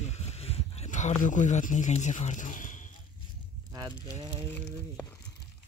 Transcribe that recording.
अरे फाड़ दो, कोई बात नहीं, कहीं से फाड़ दो।